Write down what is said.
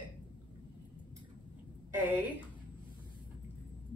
A.